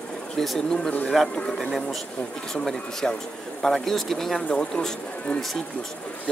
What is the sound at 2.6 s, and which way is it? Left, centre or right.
Speech, centre.